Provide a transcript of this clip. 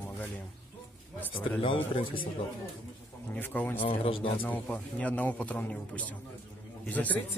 Помогали им. Стрелял украинский солдат? Ни в кого не стрелял, ни одного патрона не выпустил. Единственное,